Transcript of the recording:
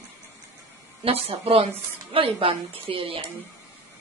نفسها برونز، ما يبان كثير يعني.